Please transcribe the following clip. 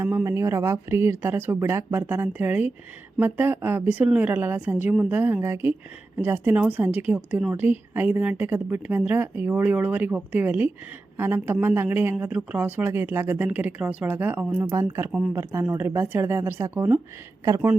ನಮ್ಮ ಮನೆಯವ್ರು ಅವಾಗ ಫ್ರೀ ಇರ್ತಾರೆ, ಸೊ ಬಿಡಾಕೆ ಬರ್ತಾರೆ ಅಂಥೇಳಿ. ಮತ್ತು ಬಿಸಿಲು ಇರಲ್ಲ ಸಂಜೆ ಮುಂದೆ, ಹಾಗಾಗಿ ಜಾಸ್ತಿ ನಾವು ಸಂಜೆಗೆ ಹೋಗ್ತೀವಿ ನೋಡ್ರಿ. 5 ಗಂಟೆಗೆ ಅದು ಬಿಟ್ವಿ ಅಂದ್ರೆ 7, 7:30ಗೆ ಹೋಗ್ತೀವಿ ಅಲ್ಲಿ. ನಮ್ಮ ತಮ್ಮಂದು ಅಂಗಡಿ ಹೆಂಗಾದ್ರೂ ಕ್ರಾಸ್ ಒಳಗೆ ಐತ್ಲ, ಗದ್ದನಕೇರಿ ಕ್ರಾಸ್ ಒಳಗೆ. ಅವನು ಬಂದು ಕರ್ಕೊಂಬರ್ತಾನೆ ನೋಡ್ರಿ. ಬಸ್ ಇಳ್ದೆ ಅಂದ್ರೆ ಸಾಕು, ಅವನು ಕರ್ಕೊಂಡು.